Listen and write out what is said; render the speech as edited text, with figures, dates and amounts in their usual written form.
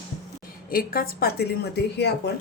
एकाच पातेलीमध्ये हे आपण.